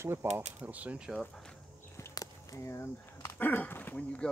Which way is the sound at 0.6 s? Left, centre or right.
Right.